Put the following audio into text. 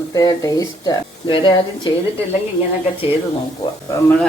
പ്രത്യേക ടേസ്റ്റാണ്. ഇതുവരെ ആരും ചെയ്തിട്ടില്ലെങ്കിൽ ഇങ്ങനെയൊക്കെ ചെയ്ത് നോക്കുക. അപ്പം നമ്മൾ